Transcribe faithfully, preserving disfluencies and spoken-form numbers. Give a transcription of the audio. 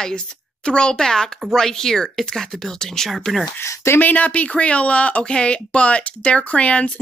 Guys, throwback right here. It's got the built-in sharpener. They may not be Crayola, okay, but they're crayons.